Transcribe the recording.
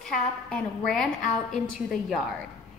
Cap and ran out into the yard.